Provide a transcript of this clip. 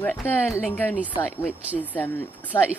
We're at the Lingoni site, which is slightly